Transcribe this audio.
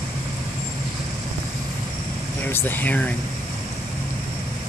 There's the heron.